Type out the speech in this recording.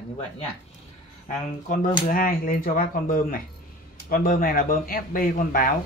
Như vậy nha. Con bơm thứ hai lên cho bác con bơm này. Con bơm này là bơm FB con báo.